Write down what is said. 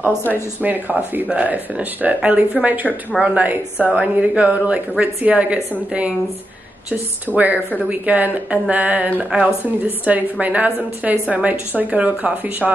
Also, I just made a coffee, but I finished it. I leave for my trip tomorrow night, so I need to go to like Aritzia, get some things just to wear for the weekend, and then I also need to study for my NASM today, so I might just like go to a coffee shop.